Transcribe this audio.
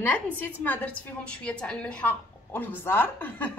بنات نسيت ما درت فيهم شوية تاع الملحة والبزار.